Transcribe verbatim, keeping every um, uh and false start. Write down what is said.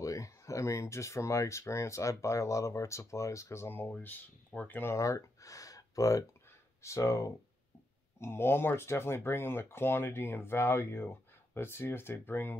I mean, just from my experience, I buy a lot of art supplies 'cause I'm always working on art. But so Walmart's definitely bringing the quantity and value. Let's see if they bring